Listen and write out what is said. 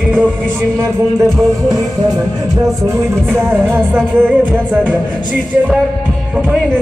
Ochii și merg unde văd bunica mea. Vreau să uit în seara asta că e viața grea. Și ce dacă mâine.